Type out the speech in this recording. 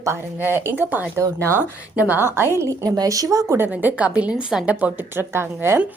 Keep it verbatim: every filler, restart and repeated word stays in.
பாருங்க, இங்க பார்த்தோம்னா நம்ம அயலி நம்ம சிவா கூட வந்து கபிலன் சண்டை போட்டுட்டு இருக்காங்க.